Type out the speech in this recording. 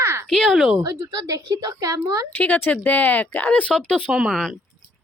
কি হলো? ওই দুটো দেখি তো কেমন। ঠিক আছে দেখ, আরে সব তো সমান।